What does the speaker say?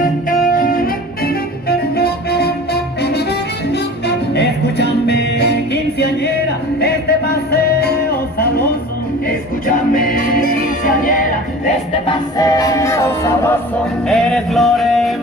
Escúchame, quinceañera, este paseo sabroso. Escúchame, quinceañera, este paseo sabroso. Eres flor.